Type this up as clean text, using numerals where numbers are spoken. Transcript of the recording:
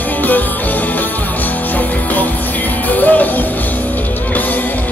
Sau când nopțile.